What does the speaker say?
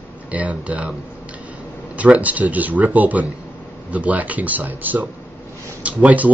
and threatens to just rip open the black king side. So White's a